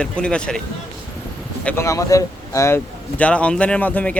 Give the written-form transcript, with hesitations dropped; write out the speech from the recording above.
পূর্ণিমা শাড়ি। এবং আমাদের যারা অনলাইনের মাধ্যমে।